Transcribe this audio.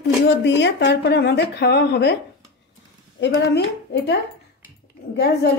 পুজো দিয়ে তারপরে আমাদের খাওয়া হবে। এবার আমি এটা গ্যাস জ্বালিয়ে।